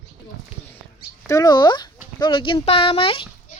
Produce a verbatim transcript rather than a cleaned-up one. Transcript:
ตูหลูตูหลูกินปลาไหม?